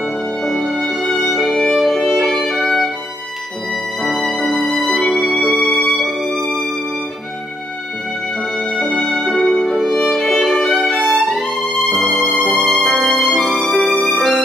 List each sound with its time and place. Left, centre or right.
0.4 s music: centre
0.8 s violin: centre
4.3 s music: centre
8.5 s music: centre
12.6 s music: centre